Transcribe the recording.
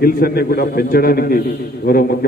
Skills అన్ని కూడా పెంచడానికి గౌరవ ముఖ్యమంత్రి.